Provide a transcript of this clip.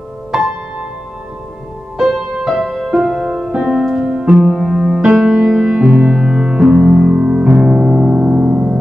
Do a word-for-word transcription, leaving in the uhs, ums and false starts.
(no speech)